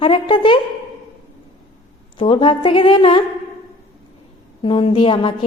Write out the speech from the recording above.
আর একটা দে, তোর ভাগ থেকে দে না। নন্দী আমাকে।